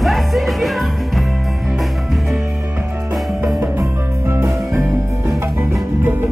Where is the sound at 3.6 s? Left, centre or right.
Right.